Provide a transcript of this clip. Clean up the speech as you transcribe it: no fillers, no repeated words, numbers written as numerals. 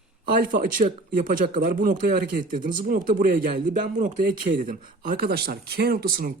Alfa açı yapacak kadar bu noktaya hareket ettirdiniz. Bu nokta buraya geldi. Ben bu noktaya K dedim. Arkadaşlar, K noktasının